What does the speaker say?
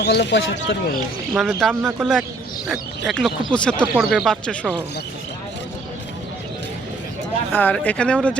হলো 75 পড়বে। মানে দাম না করলে 1,75,000 পড়বে বাচ্চা সহ। আর এখানে আমরা।